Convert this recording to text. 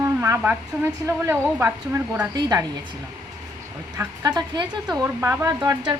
ওর মা বাথরুমে ছিল বলে ও বাথরুমের গোড়াতেই দাঁড়িয়েছিল। ওই ধাক্কাটা খেয়েছে তো ওর বাবা দরজার।